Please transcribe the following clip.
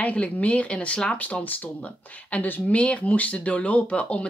Eigenlijk meer in een slaapstand stonden. En dus meer moesten doorlopen om